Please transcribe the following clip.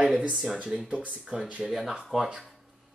Ele é viciante, ele é intoxicante, ele é narcótico.